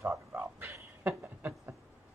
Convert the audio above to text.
Talking about.